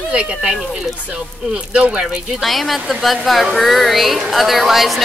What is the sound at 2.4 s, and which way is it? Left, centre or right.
Speech, centre.